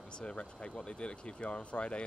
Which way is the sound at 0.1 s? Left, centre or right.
Left.